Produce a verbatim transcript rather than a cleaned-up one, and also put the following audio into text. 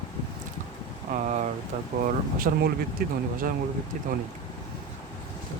আর তারপর ভাষার মূল ভিত্তি ধ্বনি, ভাষার মূল ভিত্তি ধ্বনি।